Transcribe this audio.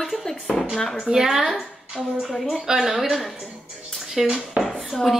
We could like not record. Yeah? Oh, we're recording it? Oh no, we don't have to. Should we? So.